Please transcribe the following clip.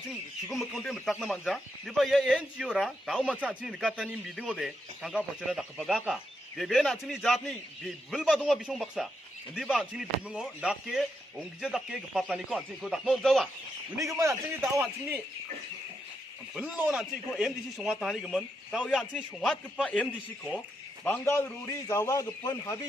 An·ching chu·gimikkonde mitakna man·ja. Indiba ia NGO-ra da·o mancha an·chingni nikatani bidingode tangka poisana dakgipa ga·aka. Beben an·chingni jatni bilba donga bisong baksa. Indiba an·chingni bimingo dake ong·gija dake gipataniko an·ching iko dakna on·jawa. Uni gimin an·chingni da·o an·chingni bilon an·ching iko MDC songatahani gimin. Da·o ia an·chingni songatgipa MDC-ko Bangal, Ruri, Jawa, gipin habi.